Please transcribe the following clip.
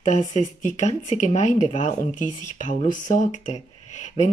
dass es die ganze Gemeinde war, um die sich Paulus sorgte. Wenn